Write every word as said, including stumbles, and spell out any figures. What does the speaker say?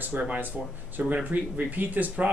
Squared minus four. So we're gonna pre- repeat this process.